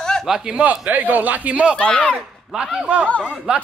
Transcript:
Lock him up. There you go. Lock him up. I want it. Lock him up. Lock.